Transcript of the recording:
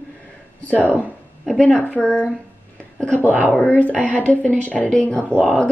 So I've been up for a couple hours. I had to finish editing a vlog.